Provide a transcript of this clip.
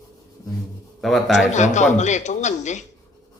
อืมแต่ว่าตายสองคน 059ก็เลขถุงเงินดิ